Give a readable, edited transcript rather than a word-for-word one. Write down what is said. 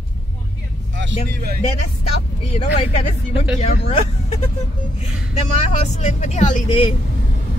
Then I stop, you know, I kind of see my camera. Them are hustling for the holiday.